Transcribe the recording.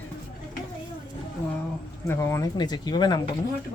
দেখো অনেক নিচে, কিভাবে নামবো আমি?